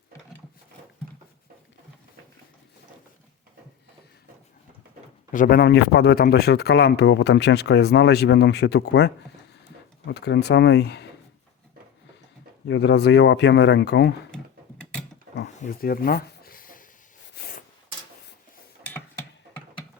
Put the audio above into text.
Żeby nam nie wpadły tam do środka lampy, bo potem ciężko je znaleźć i będą się tukły. Odkręcamy i od razu je łapiemy ręką. O, jest jedna.